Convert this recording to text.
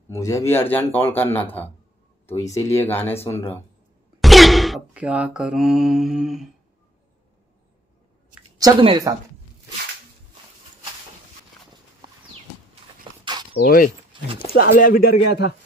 मुझे भी urgent call करना था, तो इसीलिए गाने सुन रहा हूँ। अब क्या करूं? चल तू मेरे साथ। ओए। साले अभी डर गया था।